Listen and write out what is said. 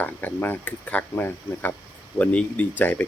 ต่างกันมากคึกคักมากนะครับ วันนี้ดีใจไป